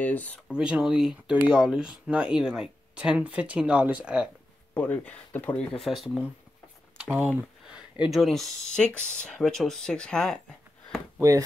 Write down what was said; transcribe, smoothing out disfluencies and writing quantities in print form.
Is originally $30, not even like $10, $15 at the Puerto Rican Festival. Air Jordan 6 Retro 6 hat with